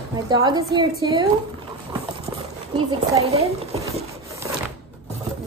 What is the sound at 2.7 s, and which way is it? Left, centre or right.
Speech, right.